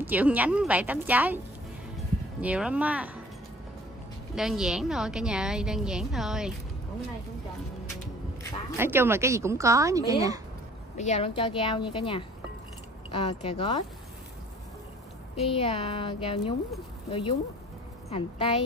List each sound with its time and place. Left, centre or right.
0.0 s a woman's voice: centre
2.4 s a woman's voice: centre
4.4 s a woman's voice: centre
8.7 s speech: centre
11.0 s speech: centre
15.3 s speech: centre